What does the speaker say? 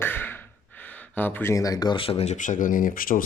A później najgorsze będzie przegonienie pszczół.